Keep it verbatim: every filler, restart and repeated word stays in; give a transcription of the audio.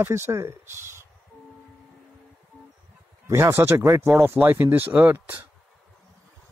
He says. We have such a great word of life in this earth.